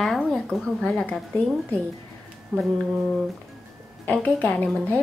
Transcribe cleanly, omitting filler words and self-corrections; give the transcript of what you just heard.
Nha, cũng không phải là cà tím. Thì mình ăn cái cà này mình thấy.